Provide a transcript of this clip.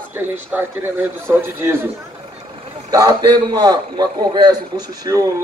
Que a gente está querendo redução de diesel. Tá tendo uma conversa, um buchuchiu.